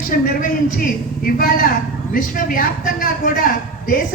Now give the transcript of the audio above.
నిర్వహించి ఇవాళ విశ్వవ్యాప్తంగా కూడా దేశ.